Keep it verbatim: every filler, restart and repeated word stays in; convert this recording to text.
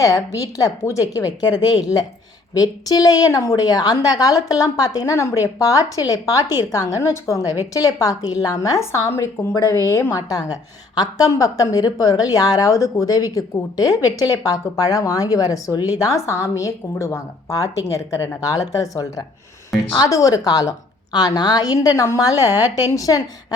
வீட்டில் பூஜைக்கு வைக்கிறதே இல்லை. வெற்றிலையை நம்முடைய அந்த காலத்திலலாம் பார்த்திங்கன்னா நம்முடைய பாட்டிலை பாட்டி இருக்காங்கன்னு வச்சுக்கோங்க, வெற்றிலை பாக்கு இல்லாமல் சாமி கும்பிடவே மாட்டாங்க. அக்கம் பக்கம் இருப்பவர்கள் யாராவது உதவிக்கு கூப்பிட்டு வெற்றிலை பாக்கு பழம் வாங்கி வர சொல்லி தான் சாமியே கும்பிடுவாங்க. பாட்டிங்க இருக்கிற காலத்தில் சொல்கிறேன், அது ஒரு காலம். ஆனால் இன்று நம்மால் டென்ஷன்.